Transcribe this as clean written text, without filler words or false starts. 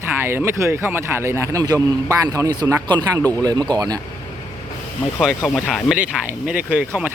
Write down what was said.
ถ่ายไม่เคยเข้ามาถ่ายเลยนะท่านผู้ชมบ้านเขานี่สุนัขค่อนข้างดุเลยเมื่อก่อนเนี่ย ไม่ค่อยเข้ามาถ่ายไม่ได้ถ่ายไม่ได้เคยเข้ามา